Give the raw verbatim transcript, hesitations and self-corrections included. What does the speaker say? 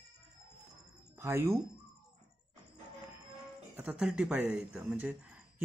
Five आता thirty five आहे इथं, म्हणजे.